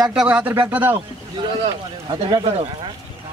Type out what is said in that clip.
ব্যাগটা কই? হাতের ব্যাগটা দাও, হাতের ব্যাগটা দাও।